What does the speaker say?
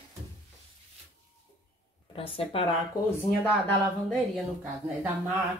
Pra separar a cozinha da lavanderia, no caso, né? Da máquina.